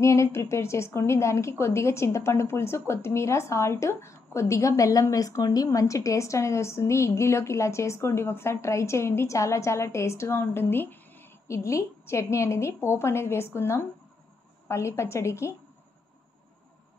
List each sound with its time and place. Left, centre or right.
0.0 s a woman's voice: left
11.4 s a woman's voice: left